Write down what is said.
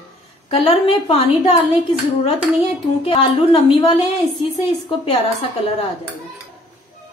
Colour में पानी डालने की जरूरत नहीं है क्योंकि आलू नमी वाले हैं, इसी से इसको प्यारा सा कलर आ जाएगा।